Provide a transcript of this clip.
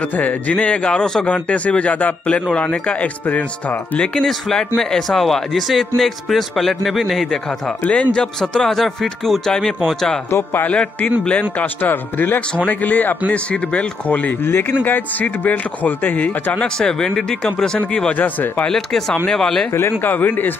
थे जिन्हें 1100 घंटे से भी ज्यादा प्लेन उड़ाने का एक्सपीरियंस था। लेकिन इस फ्लाइट में ऐसा हुआ जिसे इतने एक्सपीरियंस पायलट ने भी नहीं देखा था। प्लेन जब 17,000 फीट की ऊंचाई में पहुंचा तो पायलट टीन ब्लेन कास्टर रिलैक्स होने के लिए अपनी सीट बेल्ट खोली, लेकिन guys seat belt खोलते ही अचानक से विंड डिकम्प्रेशन की वजह से पायलट के सामने वाले प्लेन का विंड।